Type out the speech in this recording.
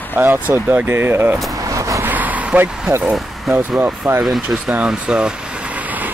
I also dug a bike pedal that was about 5 inches down, so.